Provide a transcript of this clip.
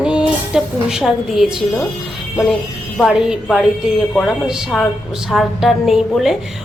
অনেকটা পুঁই শাক দিয়েছিল, মানে বাড়িতে ইয়ে করা, মানে সারটা নেই বলে।